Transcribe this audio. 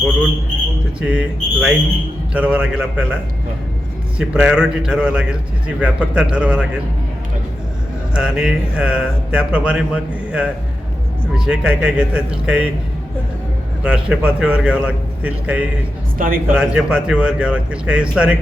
बोलून त्याची लाईन ठरवावं लागेल आपल्याला, त्याची प्रायोरिटी ठरवावं लागेल, त्याची व्यापकता ठरवावं लागेल आणि त्याप्रमाणे मग विषय काय काय घेता येतील, काही राष्ट्रीय पातळीवर घ्यावं लागतील, काही स्थानिक राज्य पातळीवर घ्यावं लागतील, काही स्थानिक.